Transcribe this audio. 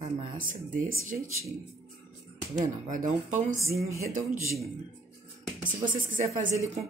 A massa desse jeitinho. Tá vendo? Vai dar um pãozinho redondinho. Se vocês quiserem fazer ele com